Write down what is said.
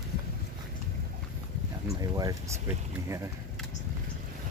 And my wife is waiting here.